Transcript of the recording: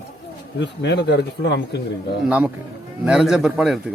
இது மேலே இருக்கு ஃபுல்லாக நமக்குங்கிறீங்களா? நமக்கு நிறைஞ்ச பிற்பாடு எடுத்துக்கலாம்.